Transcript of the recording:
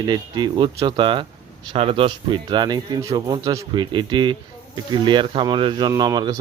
এটি উচ্চতা 10.5 fit, running 350 fit. এটি একটি লেয়ার খামারের জন্য আমার কাছে।